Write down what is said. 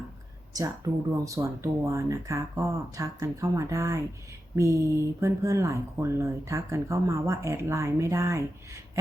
จะดูดวงส่วนตัวนะคะ ก็ทักกันเข้ามาได้ มีเพื่อนๆหลายคนเลยทักกันเข้ามาว่า add ไลน์ไม่ได้